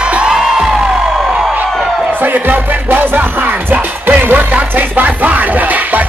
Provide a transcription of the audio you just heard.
So your girlfriend rolls a Honda. They work out, taste by Fonda. By